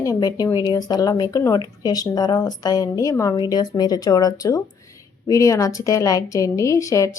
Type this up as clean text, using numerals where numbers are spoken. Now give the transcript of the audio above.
నేను పెట్టిన వీడియోస్ అలా మీకు నోటిఫికేషన్ ద్వారా వస్తాయండి. మా వీడియోస్ మీరు చూడొచ్చు. వీడియో నచ్చితే లైక్ చేయండి, షేర్.